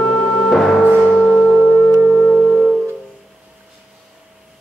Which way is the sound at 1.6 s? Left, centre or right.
Centre.